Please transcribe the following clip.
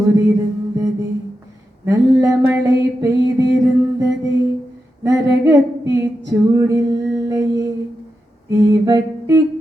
இருந்ததே, நல்ல மழை பெய்திருந்ததே, நரகத்தீ சூடில்லையே, தீவட்டி.